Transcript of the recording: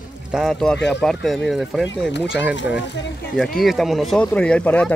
Está toda aquella parte, mire, de frente, hay mucha gente, ¿ve? Y aquí estamos nosotros y hay para allá.